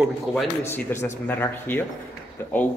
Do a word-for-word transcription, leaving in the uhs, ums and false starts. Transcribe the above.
Before we go in, we see there's this mirror here that all.